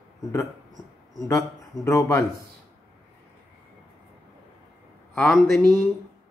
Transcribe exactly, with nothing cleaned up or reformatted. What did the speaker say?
ड्रबल्स। आमदनी।